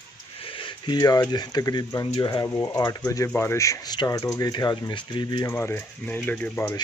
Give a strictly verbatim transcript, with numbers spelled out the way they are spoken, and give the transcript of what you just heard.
ही आज तकरीबन जो है वो आठ बजे बारिश स्टार्ट हो गई थी। आज मिस्त्री भी हमारे नहीं लगे बारिश।